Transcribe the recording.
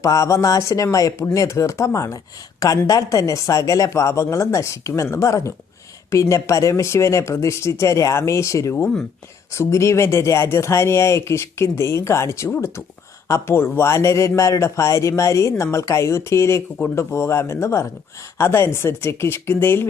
പാപനാശനമായ പുണ്യതീർത്ഥമാണ്. കണ്ടാൽ തന്നെ സകല പാപങ്ങളും നശിക്കുമെന്ന് പറഞ്ഞു. പിന്നെ പരമശിവനെ പ്രതിഷ്ഠിച്ച രാമേശ്വരവും സുഗ്രീവന്റെ രാജധാനിയായ കിഷ്കിന്ധയും കാണിച്ചു കൊടുത്തു. അപ്പോൾ വാനരന്മാരുടെ ഭാര്യമാരെയും നമ്മൾക്ക് അയോധ്യയിലേക്ക് കൊണ്ടുപോകാമെന്ന് പറഞ്ഞു. അതനുസരിച്ച് കിഷ്കിന്ധയിൽ